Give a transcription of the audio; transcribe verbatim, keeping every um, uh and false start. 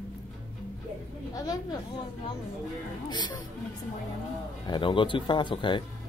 That makes it more yummy. Oh, makes it more yummy. Hey, don't go too fast, okay?